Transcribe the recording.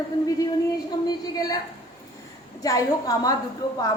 নতুন ভিডিও নিয়ে সামনে এসে গেলাম। যাই হোক, আমার দুটো পা।